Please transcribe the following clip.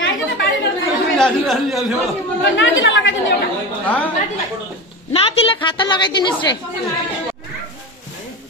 नातिलाई खाता लगाइदिनुहोस् रे।